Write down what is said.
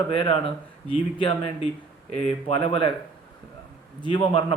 പേരാണ് ജീവിക്കാൻ വേണ്ടി പല പല ജീവമരണ.